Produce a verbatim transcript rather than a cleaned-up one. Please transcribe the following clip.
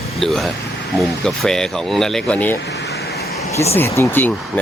ดูฮะมุมกาแฟของนาเล็กวันนี้ พิเศษจริงๆนะ